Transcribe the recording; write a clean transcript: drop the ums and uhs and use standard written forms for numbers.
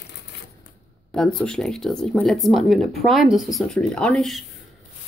Ganz so schlecht ist. Ich meine, letztes Mal hatten wir eine Prime, das ist natürlich auch nicht.